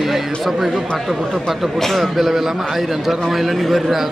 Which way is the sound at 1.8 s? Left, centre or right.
Centre.